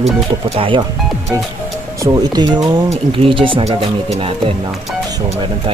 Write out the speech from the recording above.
Luluto po tayo. Okay. So ito yung ingredients na gagamitin natin, no? So meron tayo